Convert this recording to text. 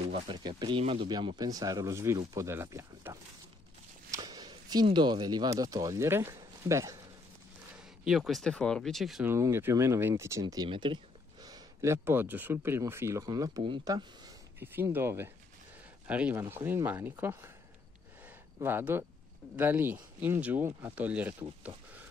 L'uva, perché prima dobbiamo pensare allo sviluppo della pianta. Fin dove li vado a togliere? Beh, io ho queste forbici che sono lunghe più o meno 20 cm, le appoggio sul primo filo con la punta e fin dove arrivano con il manico vado da lì in giù a togliere tutto.